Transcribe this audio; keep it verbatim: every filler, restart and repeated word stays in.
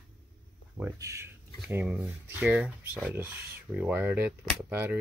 which came here, so I just rewired it with the battery.